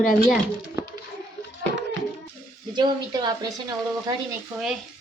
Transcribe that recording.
આવ્યા. જો મિત્રો, આપણે છે ને ઓળો વઘારી નાખ્યો હે.